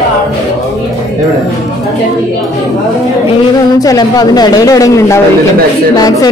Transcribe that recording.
എനിക്ക് തോന്നുന്നു ചിലപ്പോ അതിന്റെ ഇടയിൽ എവിടെയെങ്കിലും ഉണ്ടാവുമായിരിക്കും. ബാക്ക്.